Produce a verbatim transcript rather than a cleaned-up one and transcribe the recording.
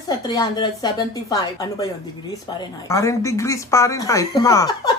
Sa three hundred seventy-five. Ano ba yon, degrees Fahrenheit? Parang degrees Fahrenheit, ma.